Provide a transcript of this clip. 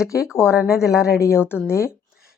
కూర అనేది ఇలా రెడీ అవుతుంది.